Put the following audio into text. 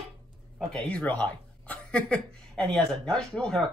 Okay, he's real high. And he has a nice new haircut.